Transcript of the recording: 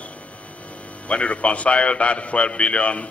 When you reconcile that 12 billion